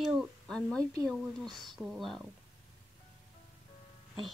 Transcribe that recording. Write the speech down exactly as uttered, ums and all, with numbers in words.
I might be a little slow. I